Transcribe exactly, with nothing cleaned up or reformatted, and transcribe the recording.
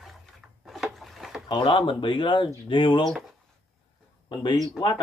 Hồi đó mình bị cái đó nhiều luôn, mình bị quá.